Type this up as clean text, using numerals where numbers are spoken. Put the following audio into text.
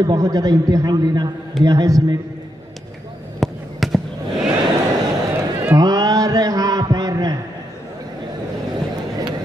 बहुत ज्यादा इम्तिहान लिया है इसमें। और यहाँ पर।